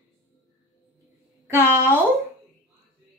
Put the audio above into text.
Cow.